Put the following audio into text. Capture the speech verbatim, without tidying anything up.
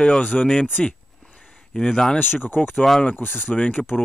Z Nemci. In je danes še kako aktualna, ko se Slovenke poročajo.